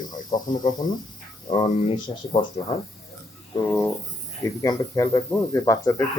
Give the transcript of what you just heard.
হয়, কখনো কখনো নিঃশ্বাসে কষ্ট হয়। তো এদিকে আমরা খেয়াল রাখবো যে বাচ্চাদের।